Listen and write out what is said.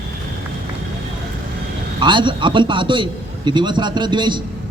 आज आपण पाहतोय की दिवस रात्र द्वेष.